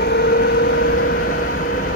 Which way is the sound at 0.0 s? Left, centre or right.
Left.